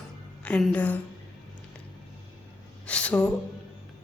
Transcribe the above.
And so.